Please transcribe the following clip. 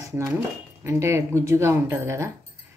అంటే గుజ్జుగా ఉంటుంది కదా.